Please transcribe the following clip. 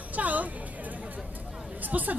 Ciao! Spostatevi.